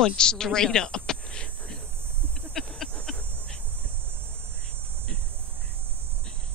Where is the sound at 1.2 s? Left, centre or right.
Left.